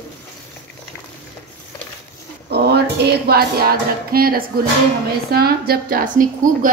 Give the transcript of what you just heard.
और एक बात याद रखें, रसगुल्ले हमेशा जब चाशनी खूब